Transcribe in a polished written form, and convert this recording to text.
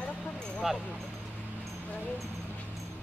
Vale.